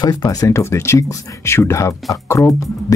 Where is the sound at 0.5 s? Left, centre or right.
Left.